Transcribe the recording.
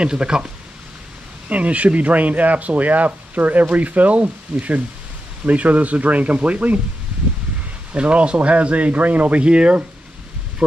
Into the cup. And it should be drained absolutely after every fill. You should make sure this is drained completely. And it also has a drain over here.